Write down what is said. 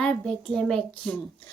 Beklemek.